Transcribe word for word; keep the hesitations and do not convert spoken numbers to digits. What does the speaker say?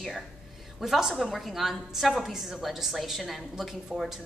Year. We've also been working on several pieces of legislation and looking forward to